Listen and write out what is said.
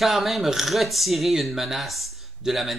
Quand même retirer une menace de la